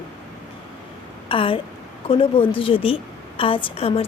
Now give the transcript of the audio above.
আর কোনো বন্ধু যদি আজ আমার